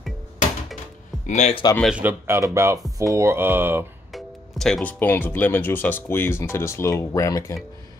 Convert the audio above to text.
Next, I measured out about 4 tablespoons of lemon juice I squeezed into this little ramekin.